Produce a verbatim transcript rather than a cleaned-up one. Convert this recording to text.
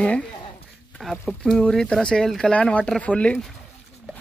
है आपको पूरी तरह से alkaline water fully.